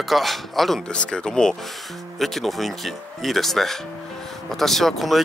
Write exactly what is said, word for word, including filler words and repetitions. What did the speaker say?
かあるんですけれども、駅の雰囲気いいですね。私はこの駅